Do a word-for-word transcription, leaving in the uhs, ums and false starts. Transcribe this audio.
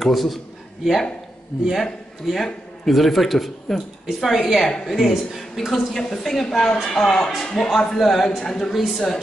Courses? Yep, yep, yep. Is it effective? Yeah. It's very, yeah, it is. Because the, the thing about art, what I've learned and the research.